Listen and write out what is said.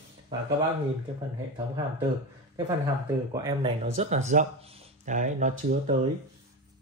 Và các bác nhìn cái phần hệ thống hàm từ, cái phần hàm từ của em này nó rất là rộng. Đấy, nó chứa tới.